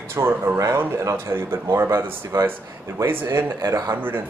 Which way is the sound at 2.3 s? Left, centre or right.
Right.